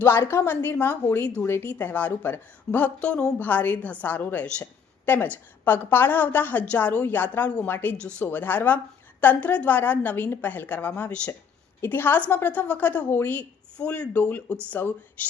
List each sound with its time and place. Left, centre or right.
0.0 s a woman's voice: left; by 4.7 s centre
5.0 s a woman's voice: left
13.7 s a woman's voice: centre